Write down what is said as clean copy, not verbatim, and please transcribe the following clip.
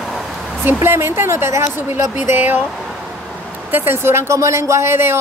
Simplemente no te dejan subir los videos, te censuran como lenguaje de